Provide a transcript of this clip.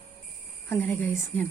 അങ്ങനെ ഗൈസ്, ഞാൻ